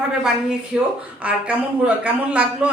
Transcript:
বানিয়ে খেও। আর কেমন লাগলো।